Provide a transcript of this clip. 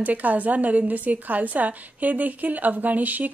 खासदार नरेंद्रसिंह खालसा हे देखील अफगाणी शीख.